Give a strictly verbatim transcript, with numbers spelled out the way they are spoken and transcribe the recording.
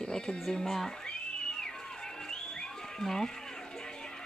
If I could zoom out. No?